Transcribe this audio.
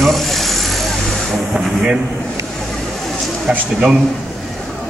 Don Juan Miguel Castellón.